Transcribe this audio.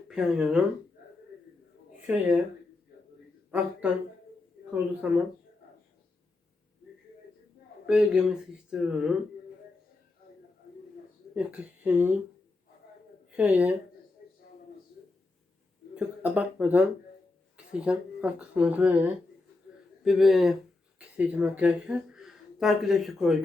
Planlıyorum. Şöyle alttan koyduğu zaman bölgemi seçtiriyorum. Yakışayım. Şöyle çok abartmadan keseceğim. Arkasını böyle bir böyle keseceğim arkadaşlar. Daha güzel şık olacak.